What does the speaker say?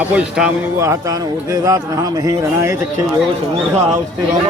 అపోష్టాముహాతాను ఊర్జేదాత్మహ మహేరణాయ చక్షయో సుమూర్ధాస్తిరోమ.